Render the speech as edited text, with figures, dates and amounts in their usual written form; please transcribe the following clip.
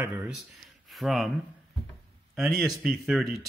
Drivers from an ESP32.